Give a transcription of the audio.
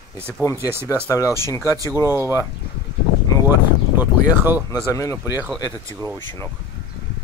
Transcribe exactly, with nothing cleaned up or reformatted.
Если помните, я себе оставлял щенка тигрового. Ну вот, тот уехал, на замену приехал этот тигровый щенок.